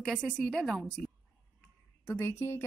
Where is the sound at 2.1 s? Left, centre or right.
Left.